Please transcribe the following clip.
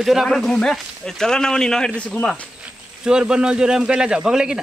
जो अपन घूमे। चल ना मनी नहर दिस घुमा। चोर बनल जो हम कैला जाओ भगले कि ना।